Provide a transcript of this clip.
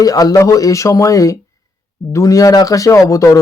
আল্লাহ এ সময়ে দুনিয়ার আকাশে অবতরণ।